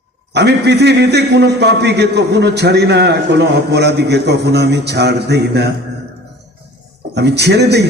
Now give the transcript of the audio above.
আমি পৃথিবীতে কোনো পাপীকে কখনো ছাড়ি না, কোনো অপরাধীকে কখনো আমি ছাড় দেই না, আমি ছেড়ে দেই।